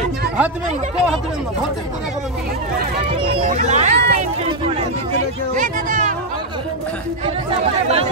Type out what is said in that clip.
হাত দিবেন না, কেউ হাত দিবেন না, হাত দিবেন না।